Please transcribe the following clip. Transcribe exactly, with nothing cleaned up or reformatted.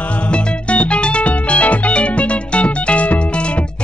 (no speech)